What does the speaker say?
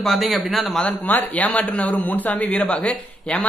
பாத்தீங்க அப்படின்னா அந்த மதன்குமார், ஏமாற்றினவர் முன்சாமி வீரபாகு.